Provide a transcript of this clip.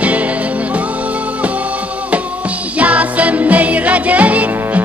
Já jsem nejraději.